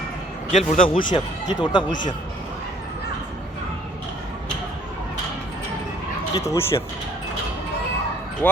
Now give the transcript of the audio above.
Gel burada kuş yap. Git orada kuş yap. Git kuş yap.